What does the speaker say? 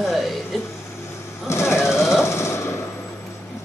Good. Okay.